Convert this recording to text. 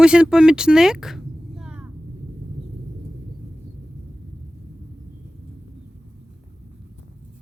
Пусін помічник?